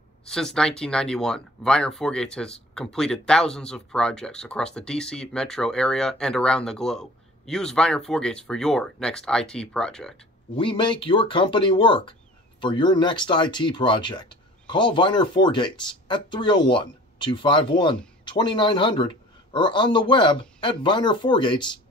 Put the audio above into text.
Since 1991, Viner Forgates has completed thousands of projects across the DC metro area and around the globe. Use Viner Forgates for your next IT project. We make your company work for your next IT project. Call Viner Forgates at 301-251-2900 or on the web at vinerforgates.com.